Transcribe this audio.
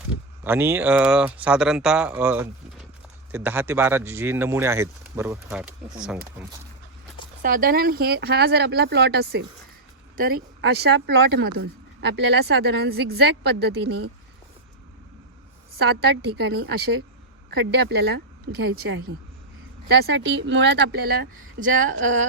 आणि साधारणतः ते 10 ते 12 जे नमुने आहेत, बरोबर? हां, सांगतो. साधारण हा जर आपला प्लॉट असेल तर अशा प्लॉटमधून आपल्याला साधारण झिगझॅग पद्धतीने 7-8 ठिकाणी असे खड्डे आपल्याला घ्यायचे आहे. त्यासाठी मुळात आपल्याला ज्या